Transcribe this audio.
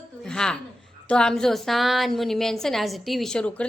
હા, તો આમ જો સાન મુની મેન છે ને આજે ટીવી શરૂ કરી.